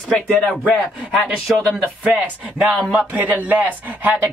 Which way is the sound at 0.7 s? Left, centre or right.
Centre.